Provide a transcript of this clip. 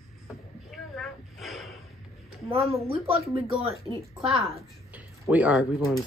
Mama, we supposed to be going to eat crabs. We are. We going to